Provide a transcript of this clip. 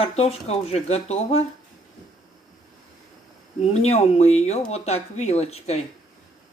Картошка уже готова. Мнем мы ее вот так вилочкой.